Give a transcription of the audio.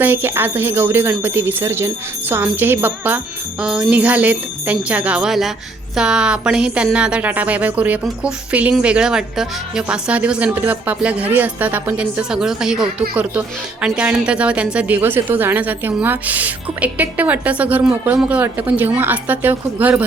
आहे की आज आहे गौरी गणपती विसर्जन. सो आमचेही बाप्पा निघालेत त्यांच्या गावाला. तर आपणही त्यांना आता tata bye bye करूया. पण खूप फिलिंग वेगळं वाटतं जेव्हा 5-6 दिवस गणपती बाप्पा आपल्या घरी असतात, आपण त्यांचं सगळं काही कौतुक करतो आणि त्यानंतर जेव्हा त्यांचा दिवस येतो जाण्याचा, तेव्हा खूप एकटं एकटं वाटतं, असं घर मोकळं मोकळं वाटतं. पण जेव्हा असतात तेव्हा खूप घर.